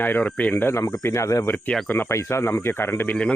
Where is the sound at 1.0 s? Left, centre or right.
Left.